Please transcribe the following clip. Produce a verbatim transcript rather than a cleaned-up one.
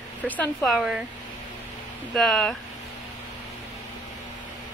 For sunflower, the